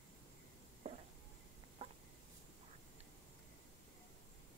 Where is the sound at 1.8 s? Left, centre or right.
Right.